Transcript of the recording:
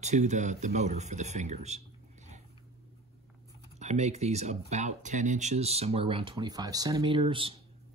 to the motor for the fingers. I make these about 10 inches, somewhere around 25 centimeters.